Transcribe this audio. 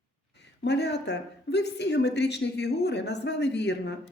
Малята, ви всі геометричні фігури назвали вірно.